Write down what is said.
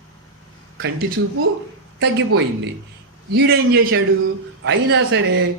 కంటి చూపు తగ్గిపోయింది. ఈడేం చేశాడు? అయినా సరే.